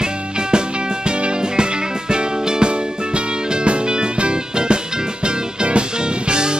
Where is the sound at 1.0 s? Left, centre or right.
Right.